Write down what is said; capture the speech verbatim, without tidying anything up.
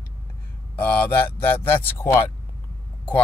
Uh, that, that, that's quite, quite.